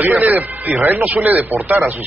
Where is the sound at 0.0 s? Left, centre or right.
Right.